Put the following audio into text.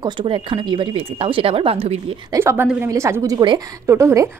কষ্ট করে একখানা বিয়ে বাড়ি পেয়েছি, তাও সেটা আবার বান্ধবীর বিয়ে। তাই সব বান্ধবীরা মিলে সাজুগুজু করে টোটো ধরে।